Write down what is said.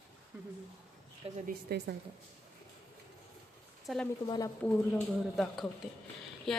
कसं दिसतंय सांगा. चला, मी तुम्हाला पूर्ण घर दाखवते. या.